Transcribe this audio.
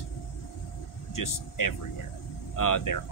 Just everywhere. They're